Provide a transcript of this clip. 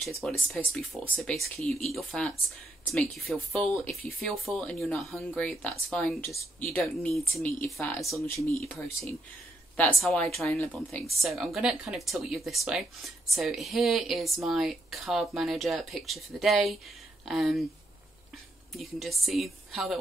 Is what it's supposed to be for. So basically you eat your fats to make you feel full. If you feel full and you're not hungry, that's fine. Just you don't need to meet your fat as long as you meet your protein. That's how I try and live on things. So I'm going to kind of tilt you this way. So here is my CarbManager picture for the day. You can just see how they're